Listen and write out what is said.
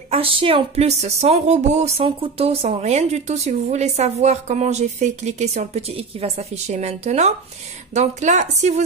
Haché en plus sans robot, sans couteau, sans rien du tout. Si vous voulez savoir comment j'ai fait, cliquez sur le petit i qui va s'afficher maintenant. Donc là, si vous